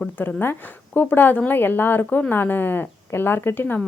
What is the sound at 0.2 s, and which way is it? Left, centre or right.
A woman's voice, left.